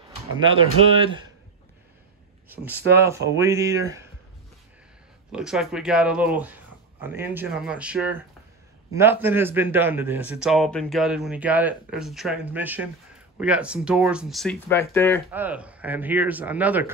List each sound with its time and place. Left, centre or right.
0.9 s speech: centre
2.5 s speech: centre
5.3 s a man's voice: centre
15.3 s a man's voice: centre